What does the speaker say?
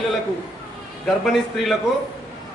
మహిళలకు, గర్భిణీ స్త్రీలకు.